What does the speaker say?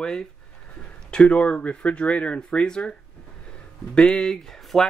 Two-door refrigerator and freezer. Big flat